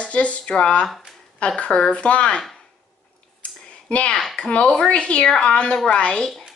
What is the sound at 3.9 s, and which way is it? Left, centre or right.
Speech, left.